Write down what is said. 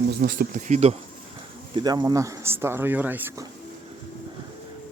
З наступних відео підемо на Староєврейську.